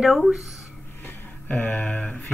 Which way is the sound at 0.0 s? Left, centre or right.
Centre.